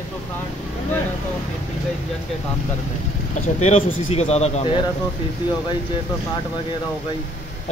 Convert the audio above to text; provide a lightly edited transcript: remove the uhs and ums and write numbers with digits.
660, 1300 CC के engine के काम करते हैं। अच्छा, 1300 सीसी का ज़्यादा काम है। 1300 सीसी हो गई, 660 वगैरह हो गई।